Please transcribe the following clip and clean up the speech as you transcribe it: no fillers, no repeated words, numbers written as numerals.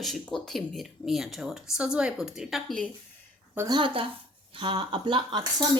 अशी कोथिंबीर मी याच्यावर सजवायपुरती टाकली. बघा आता हा आपला आजचा.